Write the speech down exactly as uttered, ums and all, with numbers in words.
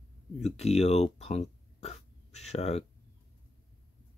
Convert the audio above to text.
Yukio Punk Shark.